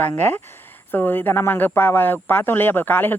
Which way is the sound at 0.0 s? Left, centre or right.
Left.